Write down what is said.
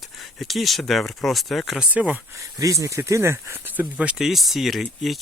Який шедевр, просто як красиво. Різні клітини. Тут, бачите, і сірий, і